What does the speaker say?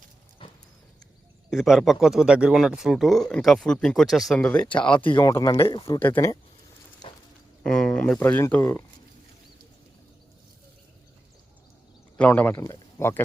ఇది పరిపక్వతకు దగ్గరగా ఉన్నట్టు ఫ్రూట్, ఇంకా ఫుల్ పింక్ వచ్చేస్తుంది. అది చాలా తీగ ఉంటుందండి ఫ్రూట్ అయితేనే. మీకు ప్రజెంట్ ఇలా ఉండమంటండి. ఓకే.